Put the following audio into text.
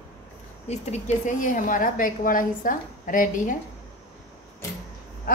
इस तरीके से ये हमारा बैक वाला हिस्सा रेडी है।